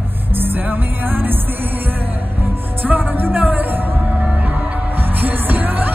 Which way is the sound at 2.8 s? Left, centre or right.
Right.